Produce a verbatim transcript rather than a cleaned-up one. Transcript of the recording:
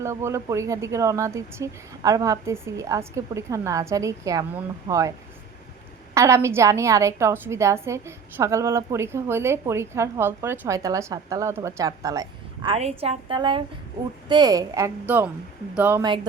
বলে পরীক্ষার দিকে রওনা দিচ্ছি আর ভাবতেছি আজকে পরীক্ষা না জানি কেমন হয়। আর আমি জানি আর একটা অসুবিধা আছে, সকালবেলা পরীক্ষা হইলে পরীক্ষার হল পরে ছয়তলা, সাততলা অথবা চারতলায়। আর এই চারতলায় উঠতে একদম দম একদম।